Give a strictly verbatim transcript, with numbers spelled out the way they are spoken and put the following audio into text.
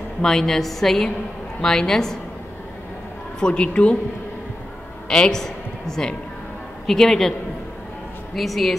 Minus, सही है, minus forty two x z, ठीक है बेटा। प्लीज़ ये।